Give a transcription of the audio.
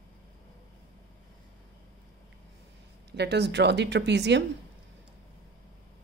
Let us draw the trapezium.